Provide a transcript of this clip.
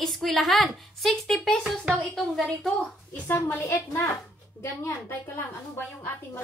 Eskwelahan. 60 pesos daw itong ganito. Isang maliit na. Ganyan. Teka lang, ano ba yung ating